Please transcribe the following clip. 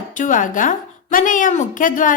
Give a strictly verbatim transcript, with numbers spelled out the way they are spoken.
ಹಚ್ಚುವಾಗ ಮನೆಯ ಮುಖ್ಯದ್ವಾರ.